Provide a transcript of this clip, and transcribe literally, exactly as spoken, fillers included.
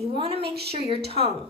You wanna make sure your tongue